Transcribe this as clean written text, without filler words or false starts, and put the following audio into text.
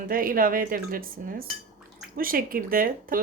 De ilave edebilirsiniz. Bu şekilde.